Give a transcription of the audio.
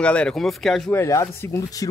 Galera, como eu fiquei ajoelhado, o segundo tiro